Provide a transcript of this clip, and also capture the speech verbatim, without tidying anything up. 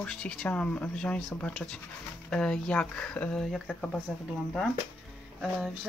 Chciałam wziąć, zobaczyć, jak, jak taka baza wygląda.